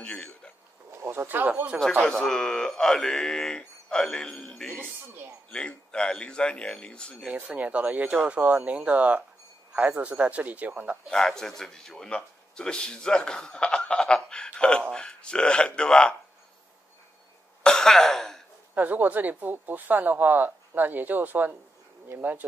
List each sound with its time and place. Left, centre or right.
0.0 s speech: centre
0.9 s speech: right
2.0 s speech: centre
4.7 s speech: right
5.5 s speech: centre
7.2 s speech: centre
11.1 s speech: centre
17.6 s cough: centre
18.8 s speech: right